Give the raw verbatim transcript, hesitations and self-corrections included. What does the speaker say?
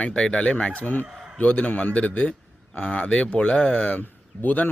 Connect ஆகிட்டாலே maximum ஜோதிடம் வந்துடுது. அதே போல் புதன்.